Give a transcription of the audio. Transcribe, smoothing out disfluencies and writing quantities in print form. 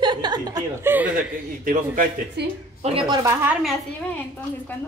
Y tiró su caite. Sí, porque por bajarme así, ve, entonces cuando.